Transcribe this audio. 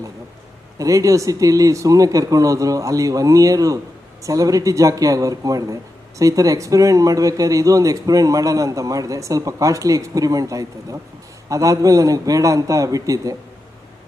Radio ಸಿಟಿಲಿ ಸುಮ್ಮನೆ ಕರ್ಕೊಂಡು ಹೋದರು. ಅಲ್ಲಿ 1 ಇಯರು ಸೆಲೆಬ್ರಿಟಿ ಜಾಕಿಯಾಗಿ ವರ್ಕ್ ಮಾಡಿದೆ. ಸೊ ಈ ಥರ ಎಕ್ಸ್ಪೆರಿಮೆಂಟ್ ಮಾಡಬೇಕಾದ್ರೆ ಇದು ಒಂದು ಎಕ್ಸ್ಪೆರಿಮೆಂಟ್ ಮಾಡೋಣ ಅಂತ ಮಾಡಿದೆ. ಸ್ವಲ್ಪ ಕಾಸ್ಟ್ಲಿ ಎಕ್ಸ್ಪೆರಿಮೆಂಟ್ ಆಯ್ತದು. ಅದಾದಮೇಲೆ ನನಗೆ ಬೇಡ ಅಂತ ಬಿಟ್ಟಿದ್ದೆ.